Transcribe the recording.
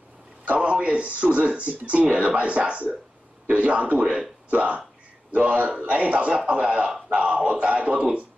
搞不好后面数字惊人的，把你吓死了。对，就好像渡人，是吧？说，哎，导师要回来了，那我赶快多度。